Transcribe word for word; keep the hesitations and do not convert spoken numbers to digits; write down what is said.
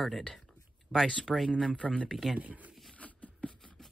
By spraying them from the beginning.